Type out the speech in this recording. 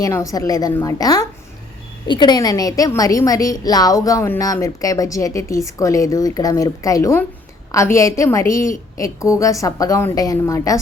అవసరం లేదనమాట. ఇక్కడ నేనైతే మరీ మరీ లావుగా ఉన్న మిరపకాయ బజ్జీ అయితే తీసుకోలేదు. ఇక్కడ మిరపకాయలు అవి అయితే మరీ ఎక్కువగా సప్పగా ఉంటాయి అన్నమాట.